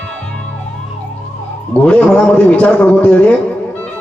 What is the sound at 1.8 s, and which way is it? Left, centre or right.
Speech, left.